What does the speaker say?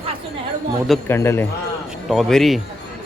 Modak candle आहे, strawberry.